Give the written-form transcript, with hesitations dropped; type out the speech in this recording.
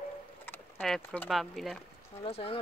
È probabile. Non lo so, io non.